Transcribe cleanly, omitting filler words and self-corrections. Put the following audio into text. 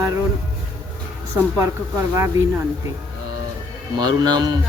મારો સંપર્ક કરવા વિનંતી. મારું નામ